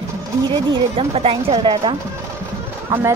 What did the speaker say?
धीरे धीरे एकदम पता नहीं चल रहा था। और मैं।